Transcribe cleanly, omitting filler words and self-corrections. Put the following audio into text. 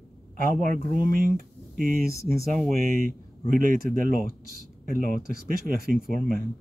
Our grooming is in some way related a lot, especially I think for men.